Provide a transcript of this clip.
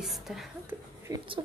It's so